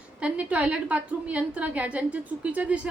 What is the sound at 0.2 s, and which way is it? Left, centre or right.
A woman's voice, centre.